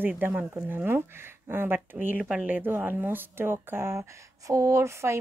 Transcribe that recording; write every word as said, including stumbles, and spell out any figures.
తీద్దాం అనుకున్నాను, బట్ వీలు పడలేదు. ఆల్మోస్ట్ ఒక ఫోర్ ఫైవ్.